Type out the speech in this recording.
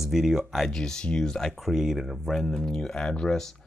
Video I created a random new address.